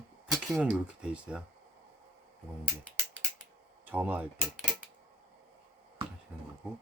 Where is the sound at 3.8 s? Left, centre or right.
Centre.